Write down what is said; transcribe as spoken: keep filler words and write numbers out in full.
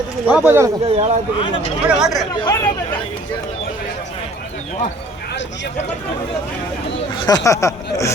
வா, போய்.